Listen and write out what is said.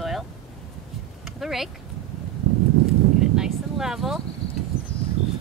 Soil with a rake. Get it nice and level.